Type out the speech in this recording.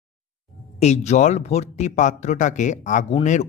এই জল ভর্তি পাত্রটাকে আগুনের